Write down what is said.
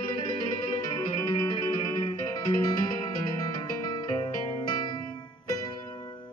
(no speech)